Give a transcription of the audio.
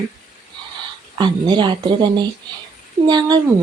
അന്ന് രാത്രി തന്നെ ഞങ്ങൾ.